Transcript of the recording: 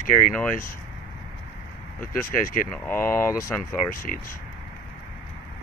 Scary noise. Look, this guy's getting all the sunflower seeds.